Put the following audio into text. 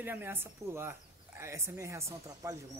Ele ameaça pular. Essa minha reação atrapalha de alguma